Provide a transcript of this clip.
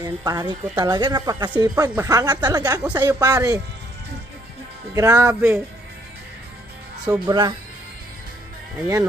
Ayan, pare ko talaga, napakasipag. Bahanga talaga ako sa iyo, pare. Grabe. Sobra. Ayan.